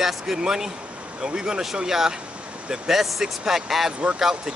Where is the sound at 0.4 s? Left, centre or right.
Centre.